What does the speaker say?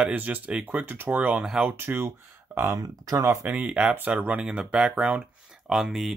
That is just a quick tutorial on how to turn off any apps that are running in the background on the